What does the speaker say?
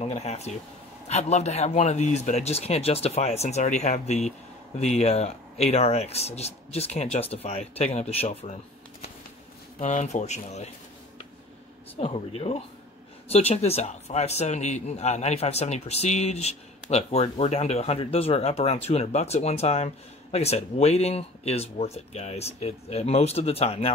I'm going to have to. I'd love to have one of these, but I just can't justify it since I already have the 8RX. I just can't justify taking up the shelf room, unfortunately. So here we go. So check this out. 570, 9570 Prestige. Look, we're down to 100. Those were up around 200 bucks at one time. Like I said, waiting is worth it, guys. Most of the time. Now,